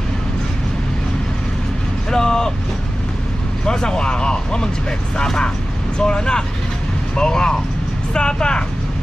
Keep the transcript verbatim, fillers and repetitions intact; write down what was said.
Hello，我啥话吼？我问一遍，三百，错人啊？无吼，三百。